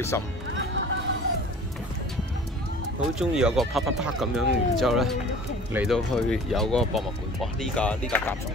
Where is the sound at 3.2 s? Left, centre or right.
Centre.